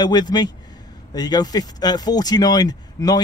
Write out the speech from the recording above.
With me. There you go, 49.9.